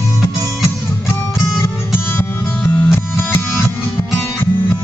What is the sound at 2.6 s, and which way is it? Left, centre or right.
Music, centre.